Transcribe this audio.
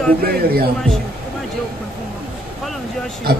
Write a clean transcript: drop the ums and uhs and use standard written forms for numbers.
Aago 4:30. Kó má jẹ́ òpin fún wọn, kọ́lọ́n jẹ́ ọ̀ṣẹ́.